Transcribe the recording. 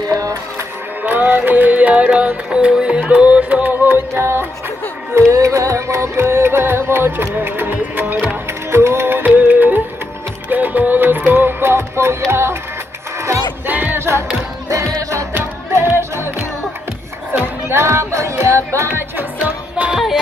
Магія ранку і кожного дня. Пливемо, пливемо через моря туди, де колискова моя. Там де жа, там де жа, там де жавю. Сонна моя, бачу, сонна.